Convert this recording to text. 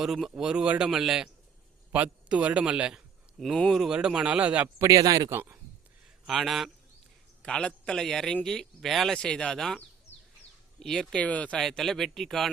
ஒரு வருடம் அல்ல, 10 வருடம் அல்ல, 100 வருடமானாலும் அது அப்படியே தான் இருக்கும். ஆனால் களத்தில் இறங்கி வேலை செய்தால் தான் இயற்கை விவசாயத்தில் வெற்றி காண.